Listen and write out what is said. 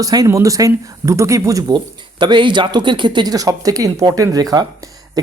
Sign মন্দ sign দুটোকেই বুঝবো। তবে এই জাতকের ক্ষেত্রে যেটা সবথেকে ইম্পর্টেন্ট রেখা।